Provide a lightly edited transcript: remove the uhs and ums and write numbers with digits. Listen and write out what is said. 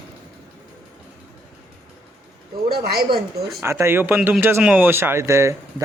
तेवढं भाई बनतोस. आता यो पण तुमच्याच शाळेत आहे.